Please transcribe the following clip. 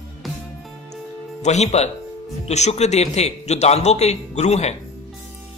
वहीं पर जो शुक्रदेव थे, जो दानवों के गुरु हैं,